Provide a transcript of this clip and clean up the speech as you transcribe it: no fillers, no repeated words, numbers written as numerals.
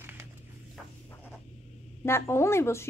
Not only will she